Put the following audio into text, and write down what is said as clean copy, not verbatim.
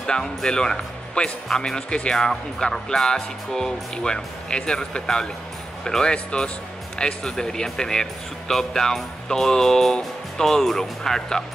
Down de lona. Pues a menos que sea un carro clásico y bueno, ese es respetable. Pero estos deberían tener su top down todo, todo duro, un hard top.